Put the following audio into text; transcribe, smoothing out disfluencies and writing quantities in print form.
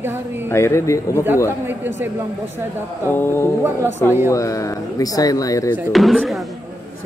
Hari. Akhirnya di Oma keluar. Datang itu yang saya bilang bos saya datang. Oh, keluarlah saya. Keluar. Resign lah akhirnya Saya itu. teruskan.